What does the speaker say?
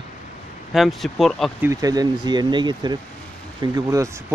Hem spor aktivitelerinizi yerine getirip, çünkü burada spor